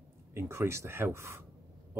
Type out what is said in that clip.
Increase the health.